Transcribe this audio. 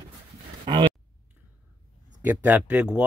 Get that big